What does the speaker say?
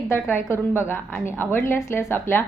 एकदा ट्राय करून बघा आणि आवडले असल्यास आपल्या.